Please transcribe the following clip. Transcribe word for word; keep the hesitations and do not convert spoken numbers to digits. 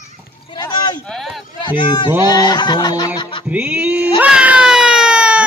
Table for three.